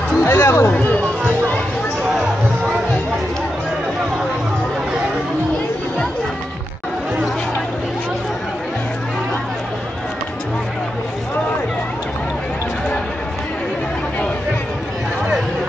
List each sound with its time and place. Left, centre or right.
0.2 s speech: left